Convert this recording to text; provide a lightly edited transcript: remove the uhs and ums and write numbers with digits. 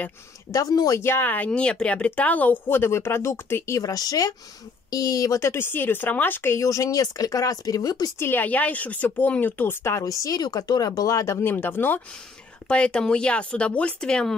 Давно я не приобретала уходовые продукты Ив Роше. И вот эту серию с ромашкой ее уже несколько раз перевыпустили, а я еще все помню ту старую серию, которая была давным-давно. Поэтому я с удовольствием